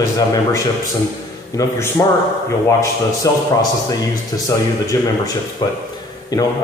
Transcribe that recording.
Places have memberships, and you know, if you're smart, you'll watch the sales process they use to sell you the gym memberships. But you know,